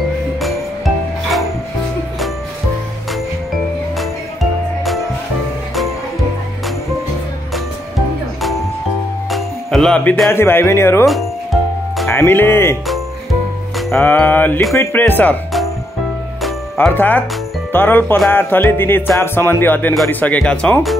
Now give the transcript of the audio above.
ल विद्यार्थी भाइ बहिनीहरू, हामीले लिक्विड प्रेसर अर्थात् तरल पदार्थले दिने चाप सम्बन्धी अध्ययन गरिसकेका छौँ।